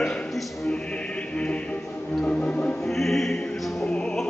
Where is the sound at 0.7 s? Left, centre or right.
Centre.